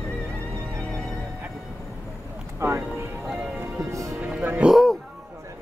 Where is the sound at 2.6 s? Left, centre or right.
Right.